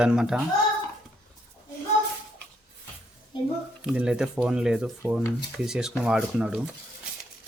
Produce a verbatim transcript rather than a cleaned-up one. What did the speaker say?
అనమాట. దీనిలో అయితే ఫోన్ లేదు, ఫోన్ తీసేసుకుని వాడుకున్నాడు.